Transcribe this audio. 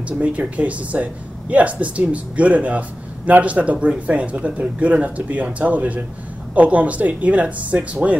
To make your case to say, yes, this team's good enough, not just that they'll bring fans, but that they're good enough to be on television. Oklahoma State, even at 6 wins,